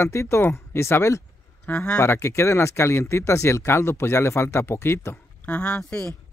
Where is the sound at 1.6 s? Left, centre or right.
Centre.